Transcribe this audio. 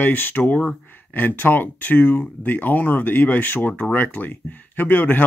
Store and talk to the owner of the eBay store directly. He'll be able to help.